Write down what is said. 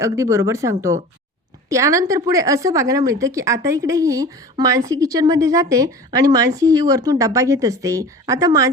अगदी बरोबर सांगतो. त्यानंतर पुढे असं बघायला मिळतं की आता इकडे ही मानसी किचनमध्ये जाते आणि मानसी ही वरतून डब्बा घेत असते. आता.